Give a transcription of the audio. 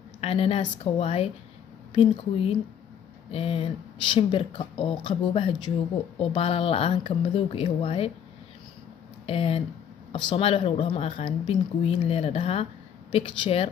Cananaaska waaye. Penguin, shimbirka oo qaboobaha joogo oo baalal la-aanka madowga ah waaye. Af Soomaali wax lagu dhaho ma aqaan, penguin lee la dhahaa. Picture.